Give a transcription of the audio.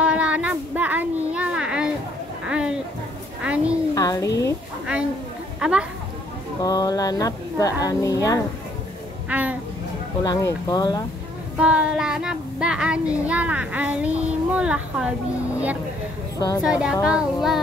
Qala nabba'ani Ali. Apa? Qala nabba'aniyal. Ulangi qala. Qala nabba'aniyal alimul khabir. Sadaqallah.